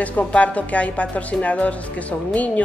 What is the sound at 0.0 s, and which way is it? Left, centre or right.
Speech, left.